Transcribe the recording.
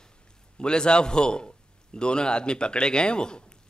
बोले साहब वो दोनों आदमी पकड़े गए हैं वो।